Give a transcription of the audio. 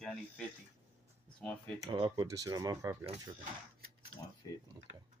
I need 50. It's 150. Oh, I put this shit on my property. I'm tripping. 150. Okay.